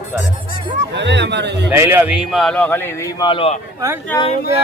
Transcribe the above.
લઈ લો 20 માં હાલો, ખાલી 20 માં હાલો.